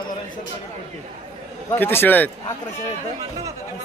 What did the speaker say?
किती शेळ्या आहेत? 11 शेळ्या आहेत.